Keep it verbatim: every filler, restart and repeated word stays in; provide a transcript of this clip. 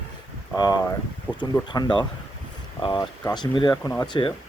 আর প্রচণ্ড ঠান্ডা। আর কাশ্মীরে এখন আছে।